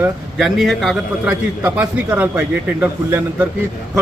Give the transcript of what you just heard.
ज्यांनी हे कागदपत्राची तपासणी करायला पाहिजे टेंडर खुलल्यानंतर की.